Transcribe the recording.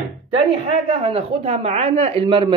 تاني حاجة هناخدها معانا المرمريه.